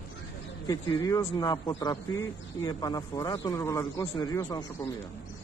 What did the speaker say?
Και κυρίως να αποτραπεί η επαναφορά των εργολαβικών συνεργείων στα νοσοκομεία.